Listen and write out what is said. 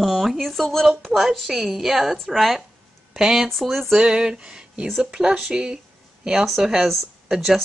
Oh, he's a little plushie. Yeah, that's right. Pants Lizard. He's a plushie. He also has adjustable.